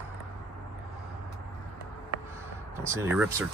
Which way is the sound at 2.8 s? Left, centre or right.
Centre.